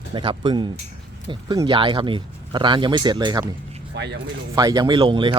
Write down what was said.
นะครับเพิ่งย้ายครับนี่ร้านยังไม่เสร็จเลยครับนี่ ไฟยังไม่ลง ไฟยังไม่ลงเลยครับ